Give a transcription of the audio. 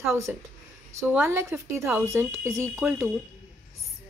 So 1,50,000 is equal to